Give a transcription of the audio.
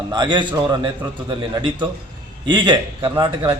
ನಾಗೇಶ್ರವರ ನೇತೃತ್ವದಲ್ಲಿ ನಡೀತು. ಹೀಗೆ ಕರ್ನಾಟಕ ರಾಜ್ಯ.